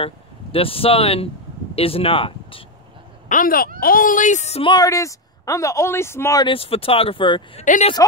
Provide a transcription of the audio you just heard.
The sun is not. I'm the only smartest photographer in this whole.